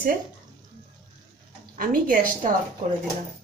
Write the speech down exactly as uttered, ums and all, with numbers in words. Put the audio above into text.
আমি গ্যাসটা অফ করে দিলাম।